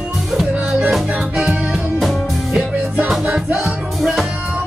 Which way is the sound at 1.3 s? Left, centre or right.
Centre.